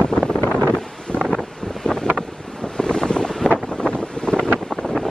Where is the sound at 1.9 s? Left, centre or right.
Left.